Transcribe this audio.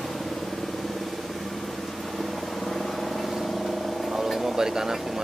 Allahumma barik lana fima.